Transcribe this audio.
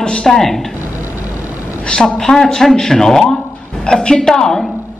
Understand? So pay attention, alright? If you don't,